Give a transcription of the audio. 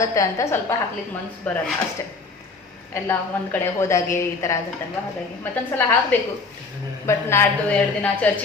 ಅಂತ ಸ್ವಲ್ಪ ಹಾಕ್ಲಿಕ್ಕೆ ಮನ್ಸು ಬರಲ್ಲ ಅಷ್ಟೇ. ಎಲ್ಲ ಒಂದು ಕಡೆ ಹೋದಾಗೆ ಈ ಥರ ಆಗುತ್ತಲ್ವ, ಹಾಗಾಗಿ ಮತ್ತೊಂದು ಸಲ ಹಾಕಬೇಕು. ಬಟ್ ನಾಡ್ದು 2 ದಿನ ಚರ್ಚ್.